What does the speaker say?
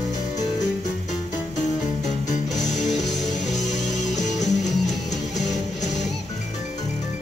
(no speech)